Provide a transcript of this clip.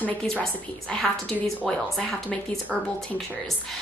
Make these recipes. I have to do these oils. I have to make these herbal tinctures.